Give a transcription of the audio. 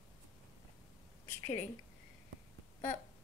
Just kidding. But